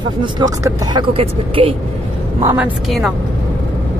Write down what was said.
في نفس الوقت كتضحك وكتبكي. ماما مسكينه.